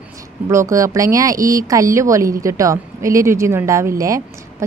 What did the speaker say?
Block കപ്പളങ്ങ ഈ കല്ല് പോലെ ഇരിക്കും കേട്ടോ, വലിയ രുചിയൊന്നും ഉണ്ടാവില്ലേ. അപ്പോൾ